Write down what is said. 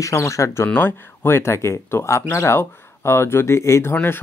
সমস্যার জন্য হয়ে থাকে। তো আপনারাও যদি এই ধরনের